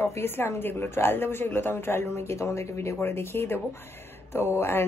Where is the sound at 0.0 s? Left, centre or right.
Left.